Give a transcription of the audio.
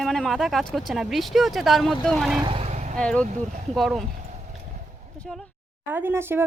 মানে মাথা কাজ করছে না, বৃষ্টি হচ্ছে তার মধ্যেও মানে রোদ্দুর গরম। তো চলো সারাদিন আর সেভাবে।